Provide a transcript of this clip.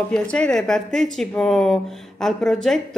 Piacere partecipo al progetto.